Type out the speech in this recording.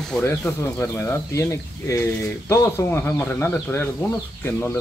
Por esta su enfermedad tiene, todos son enfermos renales, pero hay algunos que no les